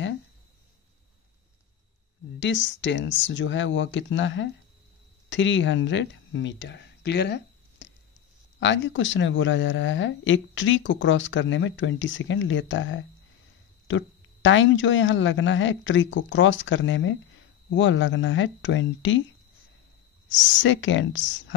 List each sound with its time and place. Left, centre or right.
2.4 s speech: left
20.2 s speech: left